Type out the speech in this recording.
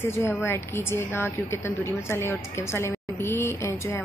जो है वो ऐड कीजिएगा, क्योंकि तंदूरी मसाले और टिक्के मसाले में भी जो है।